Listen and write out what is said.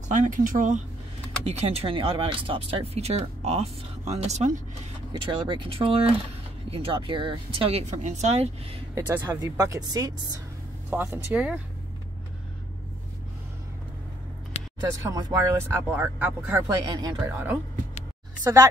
Climate control. You can turn the automatic stop start feature off on this one. Your trailer brake controller. You can drop your tailgate from inside. It does have the bucket seats, cloth interior. It does come with wireless Apple CarPlay and Android Auto. So that